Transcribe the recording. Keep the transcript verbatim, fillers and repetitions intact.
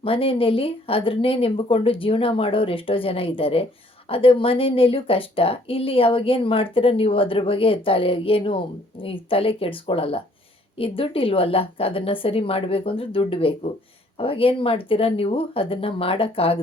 ಮನೆಯಲ್ಲಿ ಅದನ್ನೇ ನಂಬಿಕೊಂಡು ಜೀವನ ಮಾಡೋರು ಎಷ್ಟೋ ಜನ ಇದ್ದಾರೆ. ಅದು ಮನೆಯಲ್ಲೂ ಕಷ್ಟ. ಇಲ್ಲಿ ಯಾವಾಗೇನು ಮಾಡ್ತೀರ ನೀವು ಅದ್ರ ಬಗ್ಗೆ ತಲೆ ಏನು ಈ ತಲೆ ಕೆಡಿಸ್ಕೊಳ್ಳಲ್ಲ. ಈ ದುಡ್ಡು ಇಲ್ವಲ್ಲ, ಅದನ್ನು ಸರಿ ಮಾಡಬೇಕು ಅಂದರೆ ದುಡ್ಡು ಬೇಕು. ಅವಾಗ ಏನು ಮಾಡ್ತೀರ ನೀವು ಅದನ್ನು ಮಾಡೋಕ್ಕಾಗದೆ.